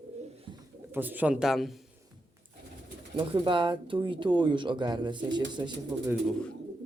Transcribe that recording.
Posprzątam. No chyba tu i tu już ogarnę, w sensie w obydwu.